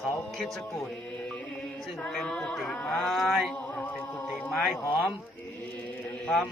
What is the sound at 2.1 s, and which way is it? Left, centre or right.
A man's voice, centre.